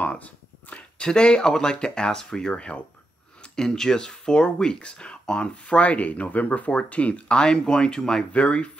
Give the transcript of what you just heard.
Today, I would like to ask for your help. In just 4 weeks, on Friday, November 14th, I am going to my very